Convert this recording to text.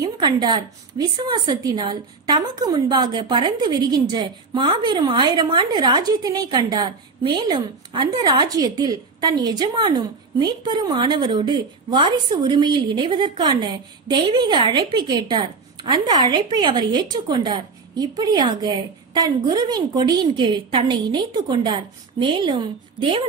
கண்டார். விசுவாசத்தினால் தமக்கு முன்பாக பறந்து விரிகின்ற மாபெரும் 1000 ஆண்டு ராஜ்யத்தினை கண்டார். மேலும் அந்த ராஜ்யத்தில் தன் எஜமானும் மீட்பருமானவரோடு வாரிசு உரிமையில் இணைவதற்கான தெய்வீக அழைப்பை கேட்டார். அந்த அழைப்பை அவர் ஏற்றுக்கொண்டார். இப்படியாக தன் குருவின் கொடியின் கீழ் தன்னை இணைத்துக் கொண்டார். மேலும் தேவ